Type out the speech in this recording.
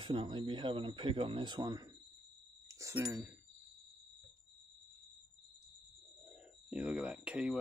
Definitely be having a pick on this one soon. You look at that keyway.